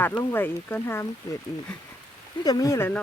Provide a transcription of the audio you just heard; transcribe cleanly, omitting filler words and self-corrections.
าดลงไว้อีกก่อนหามันเกิดอีก มันก็มีแหละเนาะ